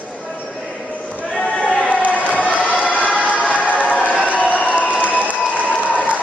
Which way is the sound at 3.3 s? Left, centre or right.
Left.